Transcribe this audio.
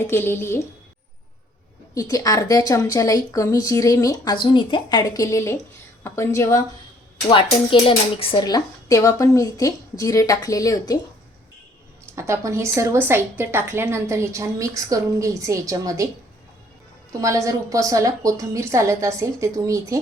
केलेली आहे. इथे अर्ध्या चमच्यालाही कमी जिरे मी अजून इथे ॲड केलेले. आपण जेव्हा वाटण केलं ना मिक्सरला, तेव्हा पण मी इथे जिरे टाकलेले होते. आता आपण हे सर्व साहित्य टाकल्यानंतर हे छान मिक्स करून घ्यायचे. याच्यामध्ये तुम्हाला जर उपवासाला कोथिंबीर चालत असेल ते तुम्ही इथे.